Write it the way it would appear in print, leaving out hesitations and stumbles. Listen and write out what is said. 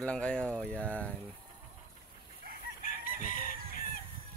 Lang kayo, yan.